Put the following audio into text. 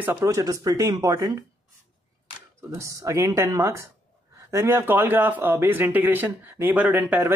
Approach, it is pretty important. So this again 10 marks. Then we have callgraph based integration, neighborhood and pairwise.